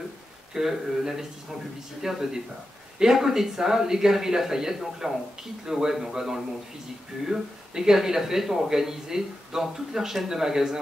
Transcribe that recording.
que l'investissement publicitaire de départ. Et à côté de ça, les Galeries Lafayette, donc là on quitte le web, on va dans le monde physique pur, les Galeries Lafayette ont organisé dans toutes leurs chaînes de magasins.